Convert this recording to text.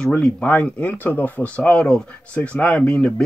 Really buying into the facade of 6ix9ine being the